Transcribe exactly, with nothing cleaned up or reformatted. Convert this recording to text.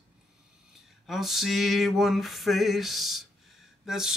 I'll see one face that's